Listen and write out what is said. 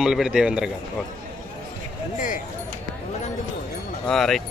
తుమ్మలపేట దేవేంద్ర గారు. Okay. Right.